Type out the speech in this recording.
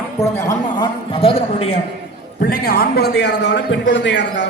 குழந்தை ஆண் அதாவது நம்மளுடைய பிள்ளைங்க ஆண் குழந்தையா இருந்தாலும் பெண் குழந்தையா இருந்தாலும்.